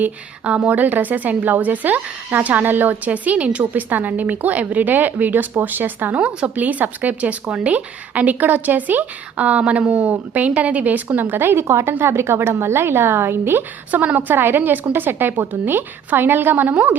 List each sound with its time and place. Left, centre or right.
0.4 s speech: right
6.1 s speech: right
11.7 s a woman's voice: right
13.9 s speech: right